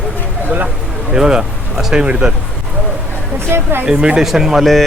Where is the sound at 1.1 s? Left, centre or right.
Centre.